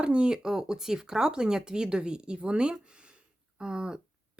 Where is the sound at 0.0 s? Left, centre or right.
Right.